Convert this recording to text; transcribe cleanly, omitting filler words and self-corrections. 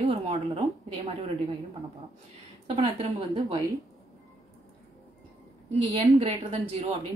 ஒரு மாடுலரும் இதே மாதிரி ஒரு டிவைடும் பண்ண போகிறோம். ஸோ இப்போ நான் திரும்ப வந்து வைல் இங்கே n greater than 0 அப்படின்னு.